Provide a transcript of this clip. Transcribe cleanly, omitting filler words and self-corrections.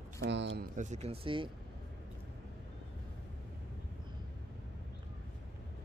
As you can see,